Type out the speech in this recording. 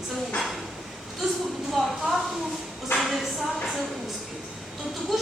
Це успіх. Хтось побудував хату, посадив сад — це успіх. Тобто кожен